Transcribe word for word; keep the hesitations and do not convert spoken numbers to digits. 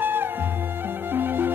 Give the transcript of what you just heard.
(no speech)